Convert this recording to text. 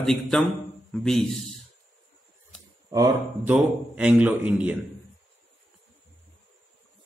अधिकतम 20 और 2 Anglo Indian.